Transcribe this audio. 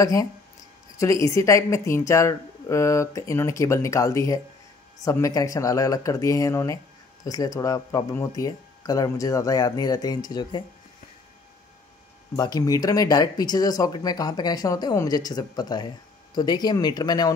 हैं। एक्चुअली इसी टाइप में 3-4 इन्होंने केबल निकाल दी है, सब में कनेक्शन अलग अलग कर दिए हैं इन्होंने, तो इसलिए थोड़ा प्रॉब्लम होती है। कलर मुझे ज़्यादा याद नहीं रहते इन चीज़ों के। बाकी मीटर में डायरेक्ट पीछे से सॉकेट में कहाँ पे कनेक्शन होते हैं वो मुझे अच्छे से पता है। तो देखिए मीटर मैंने ऑन।